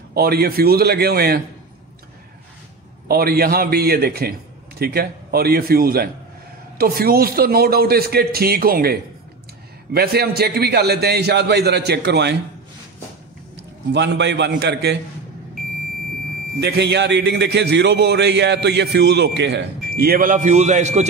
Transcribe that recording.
और ये फ्यूज़ लगे हुए हैं और यहाँ भी ये देखें, ठीक है, और ये फ्यूज़ हैं। तो फ्यूज़ तो नो डाउट इसके ठीक होंगे। वैसे हम चेक भी कर लेते हैं, इशाद भाई ज़रा चेक करवाएं one by one करके। देखें यहाँ रीडिंग देखें 0 बोल रही है, तो ये फ्यूज़ ओके है। ये वाला फ्यूज़ है, इसको।